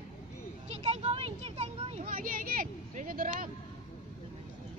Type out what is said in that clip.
Keep time going, keep time going. Again, again. Pressure dorang.